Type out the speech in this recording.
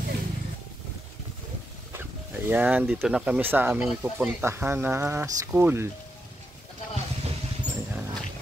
Ayan, dito na kami sa aming pupuntahan na school. Ayan.